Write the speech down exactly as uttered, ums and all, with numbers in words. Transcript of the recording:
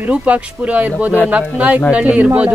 ವಿರೂಪಾಕ್ಷಪುರ ಇರ್ಬೋದು, ನಕ್ನಾಯಕನಹಳ್ಳಿ ಇರ್ಬೋದು.